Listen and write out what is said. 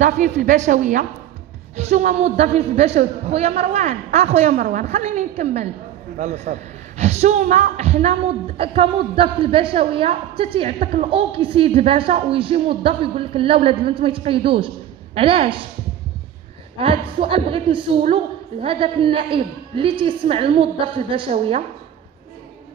موظفين في البشويه، حشومه موظفين في البشويه. خويا مروان، أخويا مروان خليني نكمل. حشومه حنا كموظف في البشويه حتى تيعطيك ال OK سيد الباشا ويجي موظف ويقول لك لا ولاد البنت ما يتقيدوش. علاش؟ هذا السؤال بغيت نسولو لهذاك النائب اللي تيسمع الموظف في البشويه.